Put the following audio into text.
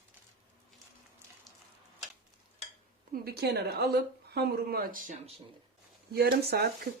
Bunu bir kenara alıp hamurumu açacağım şimdi. Yarım saat 40